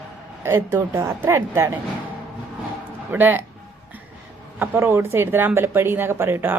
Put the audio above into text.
എത്തും കേട്ടോ. അത്ര അടുത്താണ് ഇവിടെ. അപ്പോൾ റോഡ് സൈഡിൽ അമ്പലപ്പടി എന്നൊക്കെ പറയും കേട്ടോ.